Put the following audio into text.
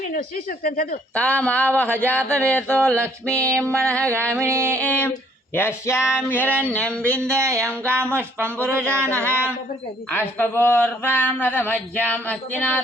నువ్వు శ్రీ సూక్తం చదువు. తామావహ జాతవేతో లక్ష్మీం మనః గామినీం యస్యాం హిరణ్యం విందేయం కాముష్పం పురుషాణః అశ్వపూర్వాం రథమధ్యాం అస్తినా.